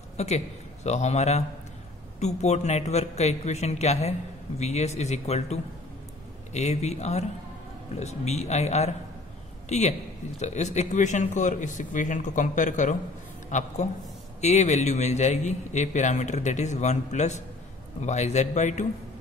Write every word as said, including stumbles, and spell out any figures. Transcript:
Okay, so हमारा two port network का equation क्या है? V S is equal to A V R plus B I R. ठीक है, तो इस इक्वेशन को और इस इक्वेशन को कंपेयर करो, आपको ए वैल्यू मिल जाएगी, A parameter, that is one plus Y Z by two.